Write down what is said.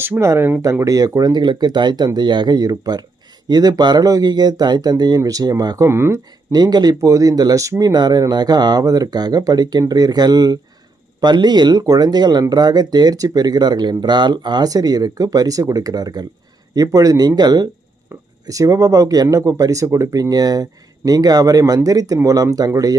லட்சுமி நாராயணன் தங்களுடைய குழந்தைகளுக்கு தாய் தந்தையாக இருப்பார். இது பரலோகிக தாய் தந்தையின் விஷயமாகும். நீங்கள் இப்போது இந்த லட்சுமி நாராயணனாக ஆவதற்காக படிக்கின்றீர்கள். பள்ளியில் குழந்தைகள் நன்றாக தேர்ச்சி பெறுகிறார்கள் என்றால் ஆசிரியருக்கு பரிசு கொடுக்கிறார்கள். இப்பொழுது நீங்கள் சிவபாபாவுக்கு என்ன பரிசு கொடுப்பீங்க? நீங்கள் அவரை மந்திரத்தின் மூலம் தங்களுடைய